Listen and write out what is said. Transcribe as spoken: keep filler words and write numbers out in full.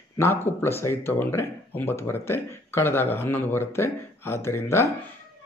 ನಾಲ್ಕು ಪ್ಲಸ್ ಐದು ತೊಗೊಂಡ್ರೆ ಒಂಬತ್ತು ಬರುತ್ತೆ, ಕಳೆದಾಗ ಹನ್ನೊಂದು ಬರುತ್ತೆ. ಆದ್ದರಿಂದ.